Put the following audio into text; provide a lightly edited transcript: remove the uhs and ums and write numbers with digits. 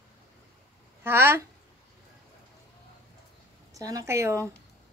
Ha? Sana kayo?